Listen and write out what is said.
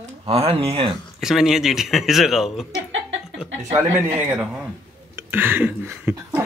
हाँ हाँ नहीं है। इसमें नहीं है जीटी, इसे खाओ। इस वाले में नहीं है कह रहा हूँ।